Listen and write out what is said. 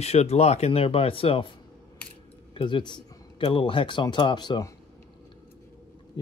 Should lock in there by itself because it's got a little hex on top, so.